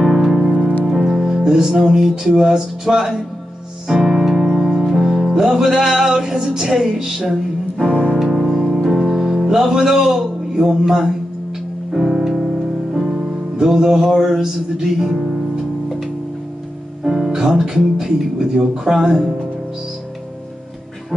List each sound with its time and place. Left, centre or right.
0.0 s music: centre
0.4 s music: right
0.8 s music: centre
3.8 s speech: centre
4.5 s music: centre
6.1 s speech: centre
8.2 s music: centre
17.0 s music: centre
17.3 s speech: centre